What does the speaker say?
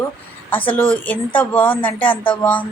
అసలు ఎంత బాగుందంటే అంత బాగుంది.